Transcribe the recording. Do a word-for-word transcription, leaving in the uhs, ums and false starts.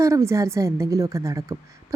Sir വിചാരിച്ചാൽ എന്തെങ്കിലുമൊക്കെ നടക്കും.